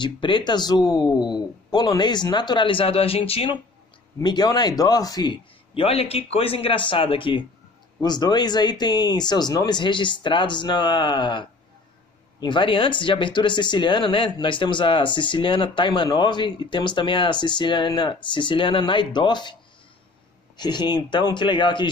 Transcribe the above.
De pretas, o polonês naturalizado argentino, Miguel Najdorf. E olha que coisa engraçada aqui. Os dois aí têm seus nomes registrados em variantes de abertura siciliana, né? Nós temos a siciliana Taimanov e temos também a siciliana Najdorf. Então, que legal aqui.